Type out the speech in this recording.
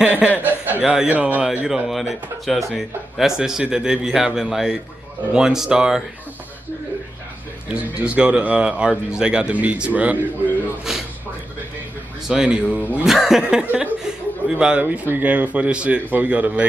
Yeah, you don't want it. Trust me. That's the shit that they be having like 1 star. Just go to Arby's. They got the meats, bro. So anywho, we free gaming for this shit before we go to